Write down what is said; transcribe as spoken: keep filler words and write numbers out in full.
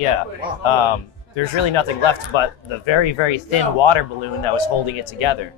Yeah. Um, there's really nothing left but the very, very thin water balloon that was holding it together.